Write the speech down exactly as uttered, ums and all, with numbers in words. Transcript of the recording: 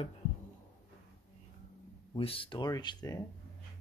With storage there.